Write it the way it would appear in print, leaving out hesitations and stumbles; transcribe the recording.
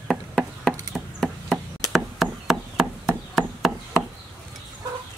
(no speech)